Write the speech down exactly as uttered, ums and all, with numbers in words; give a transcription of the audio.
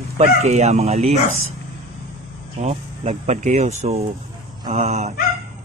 Lagpad kaya mga leaves. Oh, lagpad kayo. So ah.